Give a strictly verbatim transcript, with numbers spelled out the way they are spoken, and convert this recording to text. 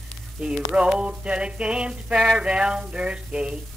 He rode till he came to fair Elder's Gate.